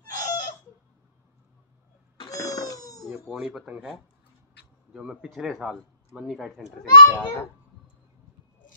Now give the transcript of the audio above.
ये पौनी पतंग है जो मैं पिछले साल मन्नी काइट सेंटर से लेके आया था।